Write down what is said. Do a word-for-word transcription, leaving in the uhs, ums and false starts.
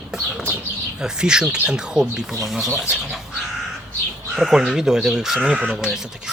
Fishing and Hobby, по-моєму, називається канал. Прикольне відео, я дивився, мені подобається такі.